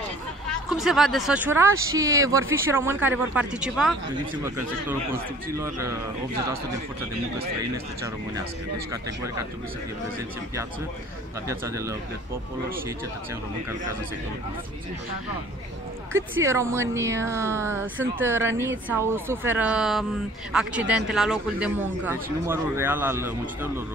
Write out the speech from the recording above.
Cum se va desfășura și vor fi și români care vor participa? Gândiți-vă că în sectorul construcțiilor 80% din forța de muncă străină este cea românească. Deci categoric ar trebui să fie prezenți în piață, la piața del Popolo și cetățeni români care lucrează în sectorul construcțiilor. Câți români sunt răniți sau suferă accidente la locul de muncă? Deci numărul real al muncitorilor